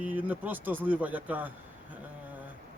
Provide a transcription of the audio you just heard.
І не просто злива, яка